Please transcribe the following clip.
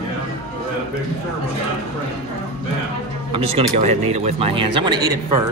I'm just going to go ahead and eat it with my hands. I'm going to eat it first.